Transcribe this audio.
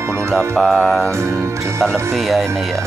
28 juta lebih ya ini ya.